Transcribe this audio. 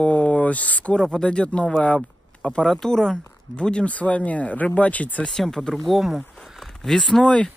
Скоро подойдет новая аппаратура. Будем с вами рыбачить совсем по-другому. Весной.